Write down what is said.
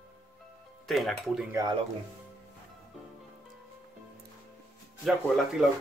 Tényleg puding állagú. Gyakorlatilag.